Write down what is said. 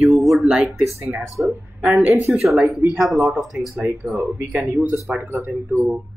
You would like this thing as well. And in future, like we have a lot of things, like we can use this particular thing to